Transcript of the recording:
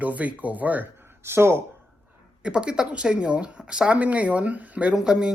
Duvet cover. So, ipakita ko sa inyo, sa amin ngayon, mayroon kaming